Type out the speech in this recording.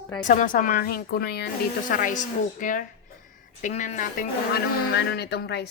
Sama-samahin ko na yan dito sa rice cooker. Tingnan natin kung anong ano nitong rice.